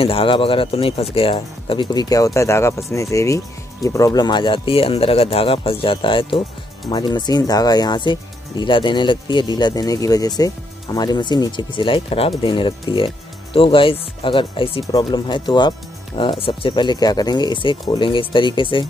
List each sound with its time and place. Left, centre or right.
0.0 s speech: centre